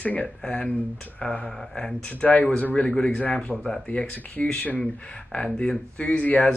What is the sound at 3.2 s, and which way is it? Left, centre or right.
Speech, left.